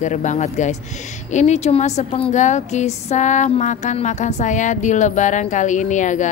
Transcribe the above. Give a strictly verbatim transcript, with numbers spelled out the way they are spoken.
Banget guys. Ini cuma sepenggal kisah makan-makan saya di lebaran kali ini ya guys.